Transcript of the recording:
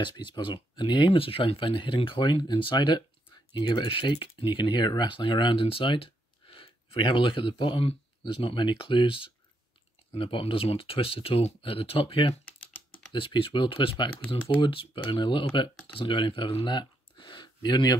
Chesspiece puzzle. And the aim is to try and find the hidden coin inside it. You can give it a shake and you can hear it rattling around inside. If we have a look at the bottom, there's not many clues, and the bottom doesn't want to twist at all. At the top here, this piece will twist backwards and forwards, but only a little bit, doesn't go any further than that. The only other